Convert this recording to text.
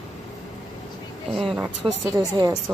And I twisted his hair so